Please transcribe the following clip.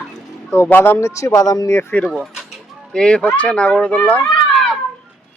তো বাদাম নিচ্ছি, বাদাম নিয়ে ফিরবো। এই হচ্ছে নাগরদোল্লা।